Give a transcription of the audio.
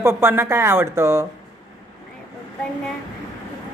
पप्पांना काय आवडतं? माझ्या पप्पांना.